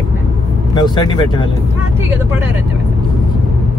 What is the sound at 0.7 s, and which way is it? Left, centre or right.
Speech, centre.